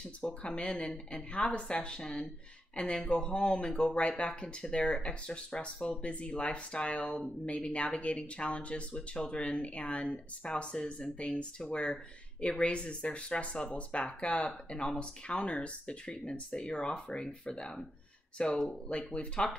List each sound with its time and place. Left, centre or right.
0.2 s speech: left
16.5 s speech: left